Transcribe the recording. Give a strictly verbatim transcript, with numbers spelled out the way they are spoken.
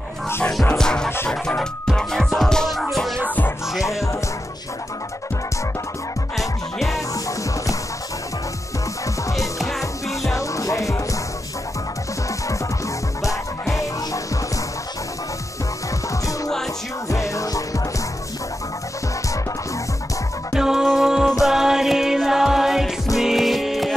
It's a wondrous chill. And yes, it can be lonely. But hey, do what you will. Nobody likes me.